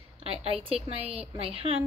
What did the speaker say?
I take my hand.